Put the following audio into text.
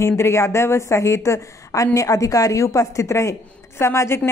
महेंद्र यादव सहित अन्य अधिकारी उपस्थित रहे। सामाजिक।